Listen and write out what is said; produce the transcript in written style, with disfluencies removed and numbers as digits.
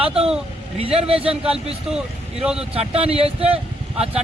reservation కల్పిస్తూ ఈరోజు చట్టాన్ని చేస్తే ఆ